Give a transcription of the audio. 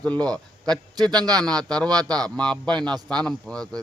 ఖచ్చితంగా నా తర్వాత మా అబ్బాయి నా స్థానం.